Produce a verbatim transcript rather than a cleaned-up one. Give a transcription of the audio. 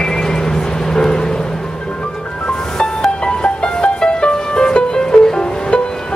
(no speech)